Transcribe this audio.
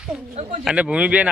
અને ભૂમિબેન.